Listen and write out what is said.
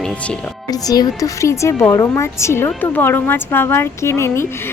এনেছিল। আর যেহেতু ফ্রিজে বড় মাছ ছিল, তো বড় মাছ বাবা আর কেনেনি।